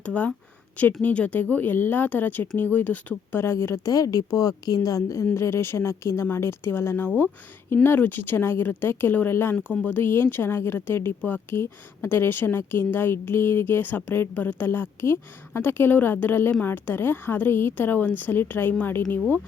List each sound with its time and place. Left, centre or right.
0.0 s speech: centre
3.4 s speech: left
3.8 s a woman's voice: left
5.2 s speech: left